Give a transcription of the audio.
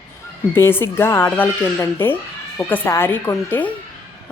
బేసిక్గా ఆడవాళ్ళకి ఏంటంటే ఒక శారీ కొంటే.